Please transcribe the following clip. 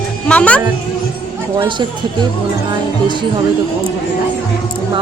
মামা বয়সের থেকে মনে হয় বেশি হবে তো কম হবে না। তো।